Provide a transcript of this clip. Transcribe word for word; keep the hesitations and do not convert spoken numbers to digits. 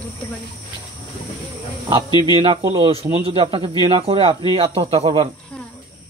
করতে পারে। আপনি বিয়ে না করলে, সুমন যদি আপনাকে বিয়ে না করে আপনি আত্মহত্যা করবার? হ্যাঁ।